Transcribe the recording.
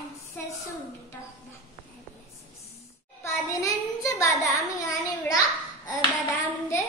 എസൻസും ഉണ്ട് കേട്ടോ. 15 ബദാം ഞാനിവിടെ ബദാമിന്റെ.